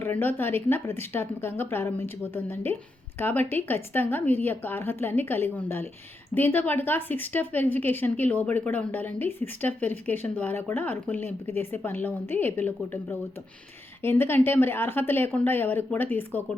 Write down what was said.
2వ తారీఖున ప్రతిష్టాత్మకంగా ప్రారంభించబోతోందండి. కాబట్టి ఖచ్చితంగా మీరు ఈ యొక్క అర్హతలన్నీ కలిగి ఉండాలి. దీంతో పాటుగా 6 స్టెప్ వెరిఫికేషన్కి లోబడి కూడా ఉండాలండి. 6 స్టెప్ వెరిఫికేషన్ ద్వారా కూడా అర్హుల్ని ఎంపిక చేసే పనిలో ఉంది ఏపీలో కూటమి ప్రభుత్వం. ఎందుకంటే మరి అర్హత లేకుండా ఎవరికి కూడా తీసుకోకూడదు.